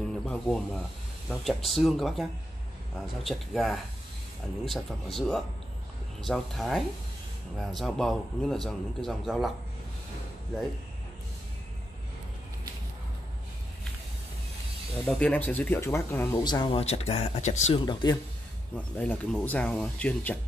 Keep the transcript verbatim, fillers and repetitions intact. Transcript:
Nó bao gồm dao chặt xương các bác nhé, à, dao chặt gà, à, những sản phẩm ở giữa, dao thái và dao bầu, cũng như là dòng những cái dòng dao lọc. Đấy. Đầu tiên em sẽ giới thiệu cho bác mẫu dao chặt gà, à, chặt xương đầu tiên. Đây là cái mẫu dao chuyên chặt.